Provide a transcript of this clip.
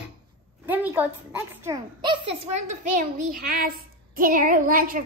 Then we go to the next room. This is where the family has dinner, lunch, or